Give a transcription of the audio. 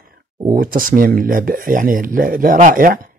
والتصميم يعني رائع.